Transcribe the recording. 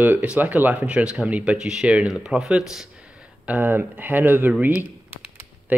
It's like a life insurance company, but you share it in the profits. Hannover Re, they